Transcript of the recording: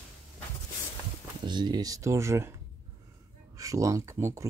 Здесь тоже шланг мокрый.